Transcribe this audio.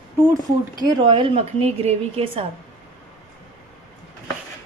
टूट फूट के royal makhani gravy के साथ।